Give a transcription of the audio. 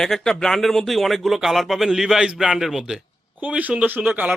এক একটা ব্র্যান্ডের মধ্যেই অনেকগুলো কালার পাবেন। লিভাইস ব্র্যান্ডের মধ্যে খুবই সুন্দর সুন্দর কালার।